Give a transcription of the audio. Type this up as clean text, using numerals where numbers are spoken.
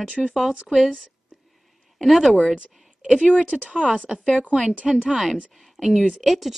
A true-false quiz? In other words, if you were to toss a fair coin 10 times and use it to